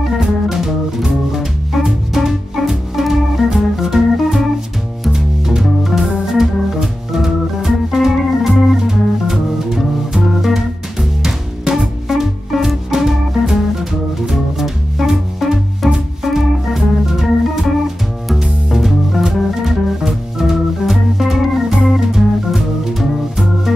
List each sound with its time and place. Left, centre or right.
0.1 s music: centre
2.1 s organ: centre
5.1 s music: centre
5.6 s organ: centre
8.8 s music: centre
16.6 s organ: centre
18.3 s music: centre
20.1 s organ: centre